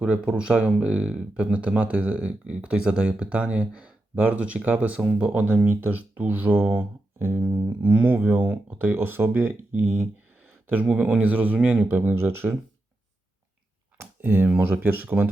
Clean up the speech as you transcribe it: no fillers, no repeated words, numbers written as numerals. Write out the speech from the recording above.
Które poruszają pewne tematy, ktoś zadaje pytanie. Bardzo ciekawe są, bo one mi też dużo mówią o tej osobie i też mówią o niezrozumieniu pewnych rzeczy. Może pierwszy komentarz.